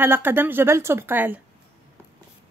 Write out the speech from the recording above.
على قدم جبل توبقال.